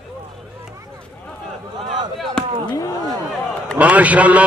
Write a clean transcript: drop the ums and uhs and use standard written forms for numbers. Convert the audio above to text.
ماشاءاللہ۔